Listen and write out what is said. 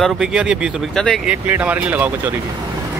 रुपये की और ये 20 रुपये की। चाचा एक प्लेट हमारे लिए लगाओ कचौरी की।